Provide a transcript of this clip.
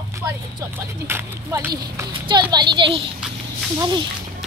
বালি চল, বালি বালি চল, বালি যাই, বালি।